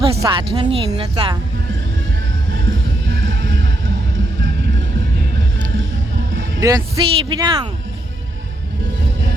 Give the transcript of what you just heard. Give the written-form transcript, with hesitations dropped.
ปราสาทเฮือนหินนะจ๊ะ เดือน 4 พี่น้อง